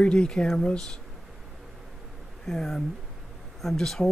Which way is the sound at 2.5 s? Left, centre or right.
Centre.